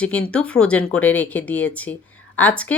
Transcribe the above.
কিন্তু ফ্রোজেন করে রেখে দিয়েছি। আজকে।